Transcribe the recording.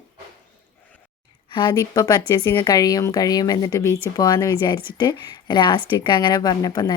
ആദ്യം ഇപ്പോൾ പർച്ചേസിങ് കഴിയും കഴിയും എന്നിട്ട് ബീച്ചിൽ പോകാമെന്ന് വിചാരിച്ചിട്ട് ലാസ്റ്റൊക്കെ അങ്ങനെ പറഞ്ഞപ്പോൾ.